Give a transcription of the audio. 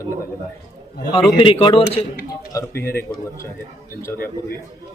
करण्यात आलेला आहे. आरोपी रेकॉर्डवरचे? आरोपी हे रेकॉर्डवरचे आहेत. त्यांच्यावर यापूर्वी.